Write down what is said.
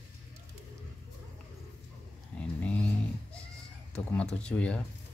Ini 1,7 ya.